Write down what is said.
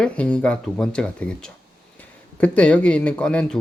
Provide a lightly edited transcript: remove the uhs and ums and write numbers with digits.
행위가 두 번째가 되겠죠. 그때 여기 있는 꺼낸 두